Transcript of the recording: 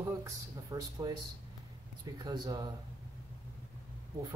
Hooks in the first place? It's because, well,